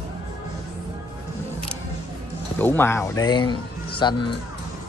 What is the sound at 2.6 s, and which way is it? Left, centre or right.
Speech, centre.